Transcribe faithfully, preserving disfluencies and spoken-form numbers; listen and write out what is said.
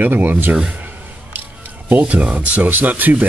Other ones are bolted on, so it's not too bad.